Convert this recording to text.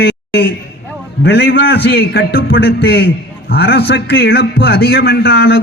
விலைவாசியை கட்டுப்படுத்தி அரசுக்கு இழப்பு அதிகம் என்றாலும்.